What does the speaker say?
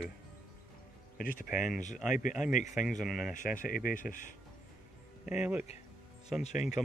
It just depends. I make things on a necessity basis. Hey, look, sunshine comes.